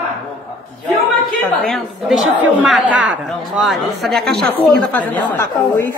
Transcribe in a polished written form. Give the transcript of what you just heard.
Filma aqui, tá vendo? Deixa eu filmar, cara. Olha, isso ali é a cachaçinha da Fazenda Santa Cruz.